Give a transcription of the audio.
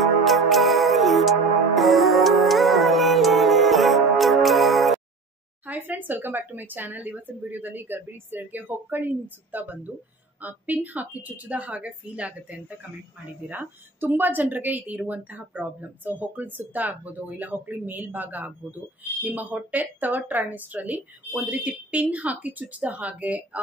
Hi friends, welcome back to my channel. ಇವತ್ತಿನ ವಿಡಿಯೋದಲ್ಲಿ ಗರ್ಭಿಣಿ ಸ್ತ್ರೀಯರಿಗೆ ಹೊಕ್ಕಳಿನ ಸುತ್ತ ಬಂದು ಪಿನ್ ಹಾಕಿ ಚುಚ್ಚದ ಹಾಗೆ ಫೀಲ್ ಆಗುತ್ತೆ ಅಂತ ಕಮೆಂಟ್ ಮಾಡಿದ್ದೀರಾ. ತುಂಬ ಜನರಿಗೆ ಇದು ಇರುವಂತಹ ಪ್ರಾಬ್ಲಮ್. ಸೊ ಹೊಕ್ಕಳ ಸುತ್ತ ಆಗ್ಬೋದು, ಇಲ್ಲ ಹೊಕ್ಕಳಿನ ಮೇಲ್ಭಾಗ ಆಗ್ಬೋದು, ನಿಮ್ಮ ಹೊಟ್ಟೆ ಥರ್ಡ್ ಟ್ರೈಮಿಸ್ಟ್ರಲ್ಲಿ ಒಂದು ರೀತಿ ಪಿನ್ ಹಾಕಿ ಚುಚ್ಚದ ಹಾಗೆ.